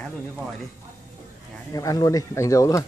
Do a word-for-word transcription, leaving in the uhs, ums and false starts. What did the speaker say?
Luôn cái vòi đi. Em ăn luôn đi, đánh dấu luôn.